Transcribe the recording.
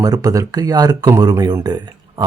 மறுப்பதற்கு யாருக்கும் உரிமையுண்டு.